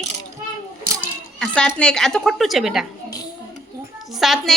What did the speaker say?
આ 7 ને 1, આ તો ખોટું છે બેટા. 7 ને.